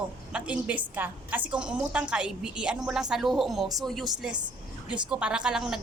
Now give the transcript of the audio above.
Mag-invest ka. Kasi kung umutang ka, i-ano mo lang sa luho mo, so useless. Diyos ko, para ka lang.